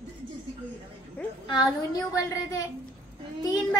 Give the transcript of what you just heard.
आलू नहीं उबल रहे थे। 3।